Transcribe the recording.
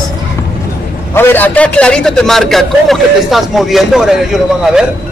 A ver, acá clarito te marca cómo es que te estás moviendo. Ahora ellos lo van a ver.